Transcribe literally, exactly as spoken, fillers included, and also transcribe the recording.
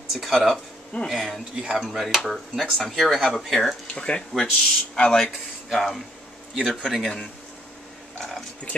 To cut up, Mm. and you have them ready for next time. Here I have a pear, Okay. which I like um, either putting in um, You